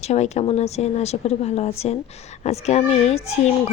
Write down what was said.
সবাই কেমন আছেন? আশা করি ভালো আছেন। আজকে আমি সিম।